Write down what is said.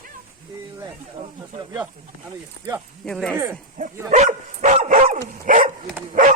І Леся. А ну, йо, а ну, йо. І Леся.